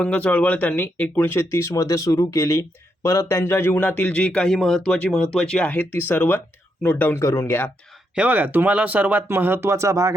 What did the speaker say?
चळवळ त्यांनी 1930मध्ये सुरू केली. परत त्यांच्या जीवनातील जी काही महत्त्वाची महत्त्वाची आहे ती सर्व नोट डाऊन करून घ्या. हे बघा, तुम्हाला सर्वात महत्त्वाचा भाग.